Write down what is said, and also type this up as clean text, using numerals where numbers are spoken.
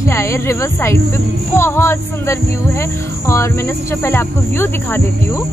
आए river side पे, बहुत सुंदर व्यू है और मैंने सोचा पहले आपको व्यू दिखा देती हूँ।